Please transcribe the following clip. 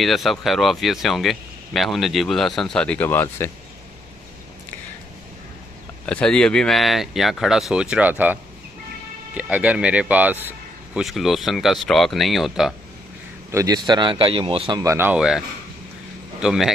उम्मीद है सब खैर आफ़ियत से होंगे। मैं हूं नजीबुल हसन सादिकाबाद से। अच्छा जी, अभी मैं यहाँ खड़ा सोच रहा था कि अगर मेरे पास खुश्क लोसन का स्टॉक नहीं होता तो जिस तरह का ये मौसम बना हुआ है तो मैं